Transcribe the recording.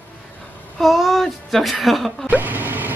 아, 진짜.